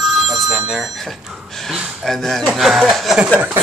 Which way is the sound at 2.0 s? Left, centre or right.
Centre.